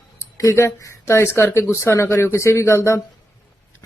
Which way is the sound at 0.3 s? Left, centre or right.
Left.